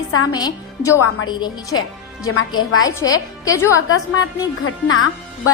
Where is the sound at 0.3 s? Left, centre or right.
Centre.